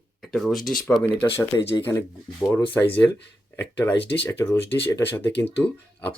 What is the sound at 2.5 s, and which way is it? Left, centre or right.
Speech, left.